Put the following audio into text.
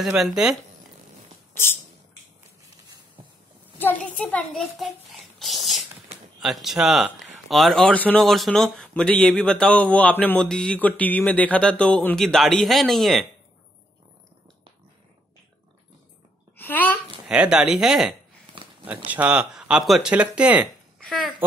से पहनते हैं? जल्दी से पहन लेते हैं। अच्छा, और सुनो, मुझे ये भी बताओ, वो आपने मोदी जी को टीवी में देखा था तो उनकी दाढ़ी है नहीं है? है। है, दाढ़ी है। अच्छा, आपको अच्छे लगते हैं? हाँ।